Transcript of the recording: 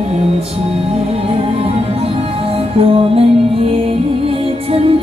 前，我们也曾。